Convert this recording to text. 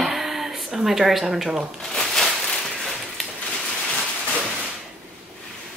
Yes. Oh, my dryer's having trouble.